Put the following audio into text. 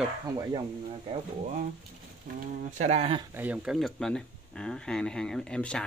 Không phải dòng kéo của Sada ha, đây dòng kéo Nhật này nè. Hàng này hàng em xài.